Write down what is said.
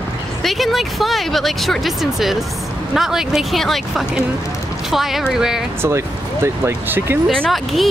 They can like fly, but like short distances. Not like they can't like fucking fly everywhere. So like, they, like chickens? They're not geese.